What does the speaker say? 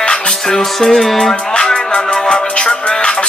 I'm still losing my mind, I know I've been tripping. I'm